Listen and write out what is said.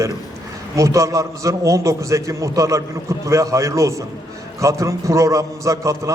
Muhtarlarımızın 19 Ekim Muhtarlar Günü kutlu ve hayırlı olsun. Katılım programımıza katılan